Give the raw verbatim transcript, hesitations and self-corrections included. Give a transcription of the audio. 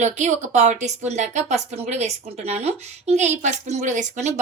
లోకి ఒక పావు టీ స్పూన్ దాకా పసుపును కూడా వేసుకుంటున్నాను. ఇంకా ఈ పసుపును కూడా వేసుకొని.